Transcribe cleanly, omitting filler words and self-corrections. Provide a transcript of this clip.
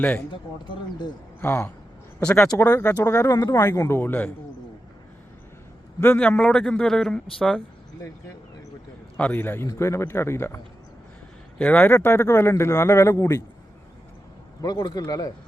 അല്ലേ? ആ, പക്ഷെ കച്ചവടക്കാർ വന്നിട്ട് വാങ്ങിക്കൊണ്ടു പോകും അല്ലേ? ഇത് നമ്മളവിടേക്ക് എന്ത് വില വരും ഉസ്താദ്? അറിയില്ല, എനിക്കും അതിനെ പറ്റി അറിയില്ല. 7000 8000 ഒക്കെ വില ഉണ്ടല്ലേ? നല്ല വില കൂടി. ഇവിടെ കൊടുക്കില്ല അല്ലേ?